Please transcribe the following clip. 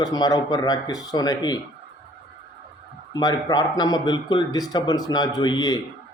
મારા ઉપર રાખીશો નહીં. મારી પ્રાર્થનામાં બિલકુલ ડિસ્ટર્બન્સ ના જોઈએ.